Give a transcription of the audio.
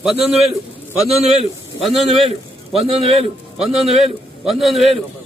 19,000, 19,000, 19,000, 19,000, 19,000, 19,000.